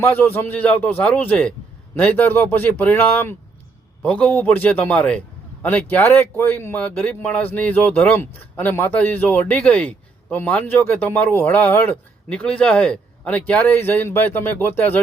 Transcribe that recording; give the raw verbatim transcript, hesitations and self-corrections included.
જો સમજી જાવ તો સારું છે, નહીતર તો પછી પરિણામ ભોગવવું પડશે તમારે. અને ક્યારેક કોઈ મ- ગરીબ માણસની જો ધર્મ અને માતાજી જો અડી ગઈ તો માનજો કે તમારું હળાહળ નીકળી જાહે અને ક્યારેય જૈનભાઈ તમે ગોત્યા.